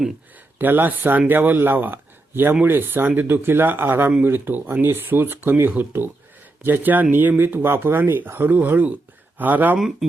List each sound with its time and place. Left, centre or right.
0.6 s speech: right
9.7 s speech: centre